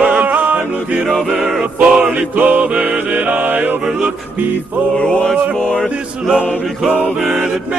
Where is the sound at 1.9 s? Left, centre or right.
Right.